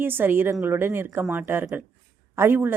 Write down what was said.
சரீரங்களுடன் இருக்க மாட்டார்கள். அழிவுள்ள.